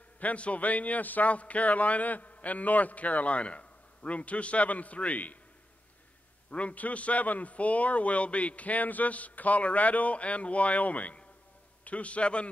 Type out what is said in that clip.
Pennsylvania, South Carolina, and North Carolina. Room 273. Room 274 will be Kansas, Colorado, and Wyoming.